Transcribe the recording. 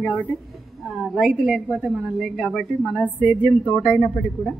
కాబట్టి రైతు లేకపోతే మనం లేం కాబట్టి మన సేద్యం తోట అయినప్పటికీ కూడా.